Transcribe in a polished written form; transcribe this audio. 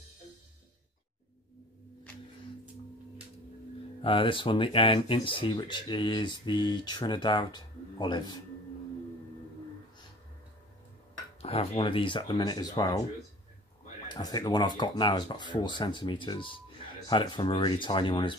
This one, the N Intze, which is the Trinidad Olive. I have one of these at the minute as well. I think the one I've got now is about 4 centimeters. Had it from a really tiny one as